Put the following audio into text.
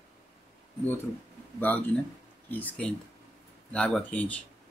Do outro balde, né? Que esquenta, da água quente.